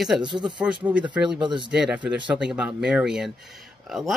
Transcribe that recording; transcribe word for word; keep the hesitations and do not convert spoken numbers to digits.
I said, this was the first movie the Farrelly Brothers did after There's Something About Mary, and a lot